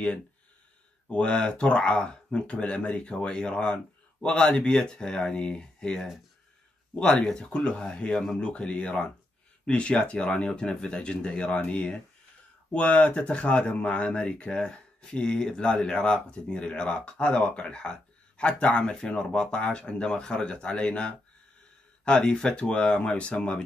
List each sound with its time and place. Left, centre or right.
1.1 s speech: left